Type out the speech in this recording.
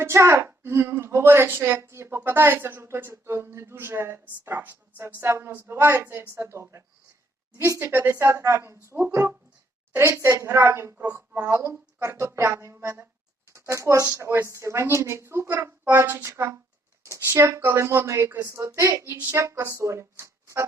Хоча говорять, що як попадається жовточок, то не дуже страшно. Це все воно збивається і все добре. 250 грамів цукру, 30 грамів крохмалу, картопляний у мене. Також ось ванільний цукор, пачечка, щепка лимонної кислоти і щепка солі. А